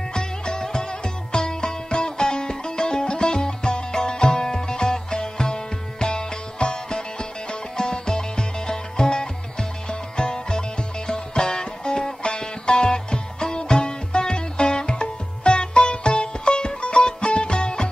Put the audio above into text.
(no speech)